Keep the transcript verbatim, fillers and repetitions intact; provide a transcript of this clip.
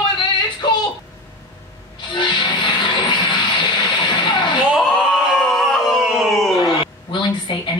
It's cool. Oh! Willing to say anything.